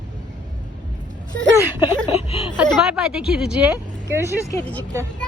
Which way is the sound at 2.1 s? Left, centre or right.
Left.